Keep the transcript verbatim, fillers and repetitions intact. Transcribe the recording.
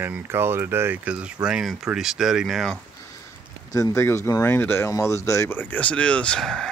And call it a day, 'cause it's raining pretty steady now. Didn't think it was gonna rain today on Mother's Day, but I guess it is.